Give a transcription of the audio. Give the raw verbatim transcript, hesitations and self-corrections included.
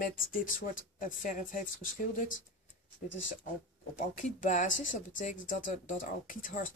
Met dit soort verf heeft geschilderd. Dit is op alkydbasis. Dat betekent dat er dat alkydhars.